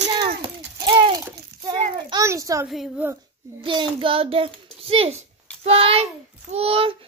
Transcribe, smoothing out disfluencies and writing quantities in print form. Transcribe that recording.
9, 8, 7. Only some people didn't go there. 6, 5, 4.